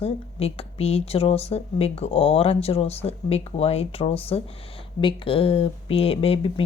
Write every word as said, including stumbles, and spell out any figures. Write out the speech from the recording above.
Big peach rose, big orange rose, big white rose, big baby.